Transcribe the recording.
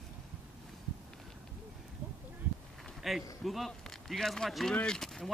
Hey, move up. You guys watch him. And